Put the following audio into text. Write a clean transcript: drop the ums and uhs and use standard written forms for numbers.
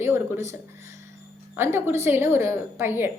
ஒரு குடிசை. அந்த குடிசையில் ஒரு பையன்.